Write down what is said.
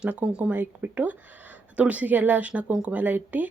ಕುಂಕುಮ ಇಟ್ಬಿಟ್ಟು ತುಳಸಿಗೆಲ್ಲ ಅರಿಶಿನ ಕುಂಕುಮ ಎಲ್ಲ ಇಟ್ಟು.